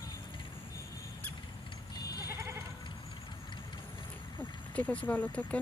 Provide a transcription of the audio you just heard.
ঠিক আছে, ভালো থাকেন।